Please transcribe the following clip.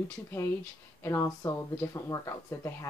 YouTube page and also the different workouts that they have.